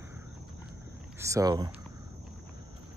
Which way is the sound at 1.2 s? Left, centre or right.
Centre.